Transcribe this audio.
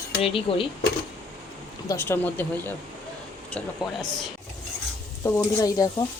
Ready করি, 10টার মধ্যে হয়ে যাবে। চলো পরে আসছি। তো বন্ধুরা এই দেখো।